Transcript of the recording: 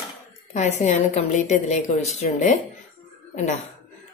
പായസം ഞാൻ കംപ്ലീറ്റ് ഇതിലേക്ക് ഒഴിച്ചിട്ടുണ്ട്. കണ്ടോ?